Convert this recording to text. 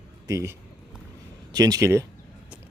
ती चेंज केली आहे.